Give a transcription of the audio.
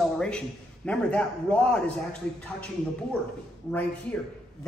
Acceleration. Remember, that rod is actually touching the board right here.